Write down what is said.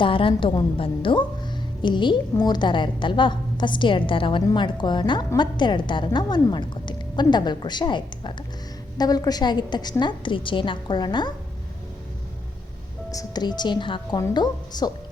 ದಾರಾನ ತೊಗೊಂಡು ಬಂದು ಇಲ್ಲಿ 3 ದಾರ ಇರುತ್ತಲ್ವ, ಫಸ್ಟ್ 2 ದಾರ ಒಂದು ಮಾಡ್ಕೊಳ್ಳೋಣ, ಮತ್ತೆರಡು ದಾರನ ಒಂದು ಮಾಡ್ಕೋತೀನಿ. ಒಂದು ಡಬಲ್ ಕ್ರೋಶೆ ಆಯ್ತು. ಇವಾಗ ಡಬಲ್ ಕ್ರೋಶೆ ಆಗಿದ ತಕ್ಷಣ 3 ಚೈನ್ ಹಾಕ್ಕೊಳ್ಳೋಣ. ಸೊ 3 ಚೈನ್ ಹಾಕ್ಕೊಂಡು.